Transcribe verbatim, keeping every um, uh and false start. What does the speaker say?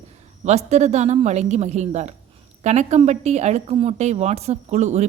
வஸ்திரதானம் வழங்கி மகிழ்ந்தார். கணக்கம்பட்டி அழுக்குமூட்டை வாட்ஸ்அப் குழு.